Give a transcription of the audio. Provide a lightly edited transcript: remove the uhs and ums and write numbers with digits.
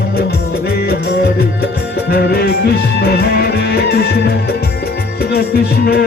Hare Hare, Hare Krishna Hare Krishna Krishna Krishna.